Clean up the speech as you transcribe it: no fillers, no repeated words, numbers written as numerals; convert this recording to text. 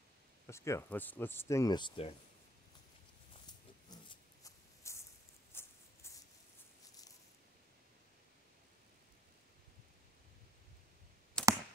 Let's go. Let's sting this thing.